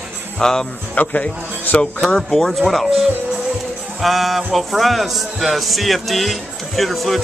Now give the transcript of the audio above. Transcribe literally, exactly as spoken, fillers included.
Um, okay, so curved boards, what else? Uh, well, for us, the C F D, computer fluid